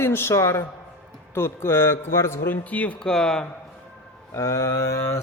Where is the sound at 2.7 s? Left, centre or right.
Left.